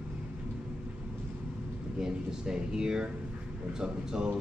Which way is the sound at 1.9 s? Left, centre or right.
Centre.